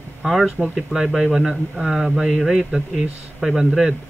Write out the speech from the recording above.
Hours multiplied by rate, that is 500.